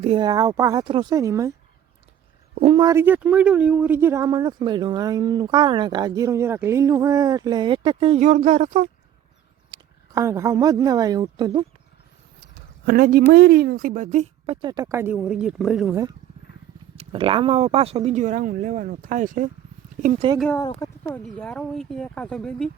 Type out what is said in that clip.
આવ પાહતરું છે ને એમાં ઉમાં રિઝલ્ટ મળ્યું ને એવું રિઝલ્ટ આમાં નથી મળ્યું. એમનું કારણ કે આ જીરું જરાક લીલું હોય એટલે એટેક જોરદાર હતો, કારણ કે હાવ મધ નવાઈ ઉઠતું હતું અને હજી મયરી નથી બધી, 50% જેવું રિઝલ્ટ મળ્યું છે. એટલે આમાં હવે પાછો બીજો રાઉન્ડ લેવાનો થાય છે. એમ તો એક વાળો કહેતો હતો હજી જારો હોય કે એકાદો બે દી.